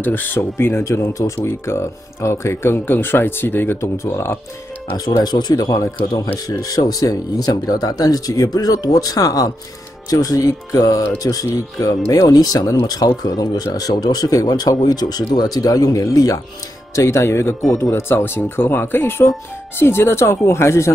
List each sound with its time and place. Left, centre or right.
0.0 s speech: left
0.8 s speech: left
3.8 s speech: left
5.5 s speech: left
10.0 s speech: left
16.9 s speech: left